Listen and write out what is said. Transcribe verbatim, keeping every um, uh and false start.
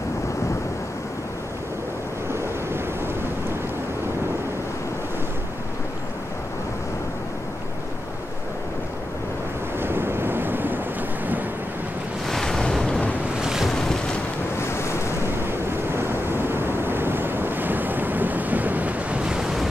(no speech)